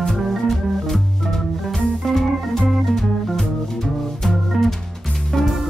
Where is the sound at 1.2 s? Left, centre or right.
Centre.